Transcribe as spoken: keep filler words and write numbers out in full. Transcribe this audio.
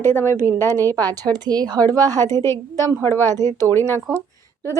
તમે ભીંડાને પાછળથી હળવા હાથેથી, એકદમ હળવા હાથેથી તોડી નાખો. જો.